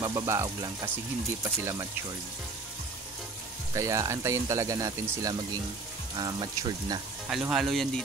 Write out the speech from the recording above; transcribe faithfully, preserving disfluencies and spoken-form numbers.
Mababaog lang kasi hindi pa sila matured. Kaya antayin talaga natin sila maging uh, matured na. Halo-halo yan dito.